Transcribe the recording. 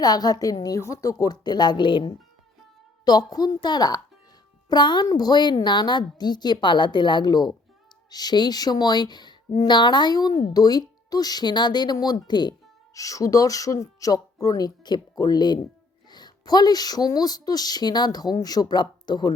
আঘাতে নিহত করতে লাগলেন। তখন তারা প্রাণ ভয়ে নানা দিকে পালাতে লাগলো। সেই সময় নারায়ণ দৈত্য সেনাদের মধ্যে সুদর্শন চক্র নিক্ষেপ করলেন, ফলে সমস্ত সেনা ধ্বংসপ্রাপ্ত হল।